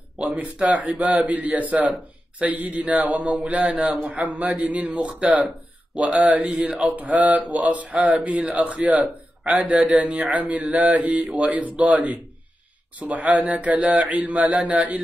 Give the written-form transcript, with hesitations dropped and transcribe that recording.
ومفتاح باب اليسار سيدنا ومولانا محمد المختار وآله الأطهار وأصحابه الأخيار عدد نعم الله وإفضاله. سبحانك لا علم لنا.